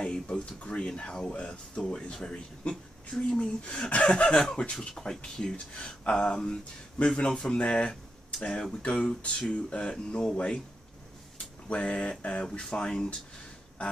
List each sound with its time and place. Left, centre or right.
0.0 s speech: left
11.7 s speech: left